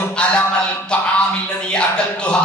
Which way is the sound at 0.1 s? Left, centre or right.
Centre.